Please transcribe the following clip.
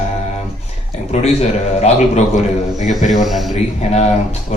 என் producer ராகுல் ப்ரோக்கு ஒரு மிகப்பெரிய ஒரு நன்றி. ஏன்னா ஒரு